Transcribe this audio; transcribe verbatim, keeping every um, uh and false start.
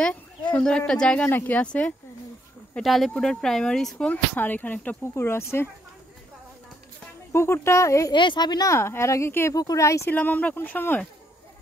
সুন্দর একটা জায়গা নাকি আছে। এটা আলিপুরের প্রাইমারি স্কুল। আর এখানে একটা পুকুর আছে। পুকুরটা এ এ সাবিনা, এর আগে কি এই পুকুরে আইছিলাম আমরা কোন সময়?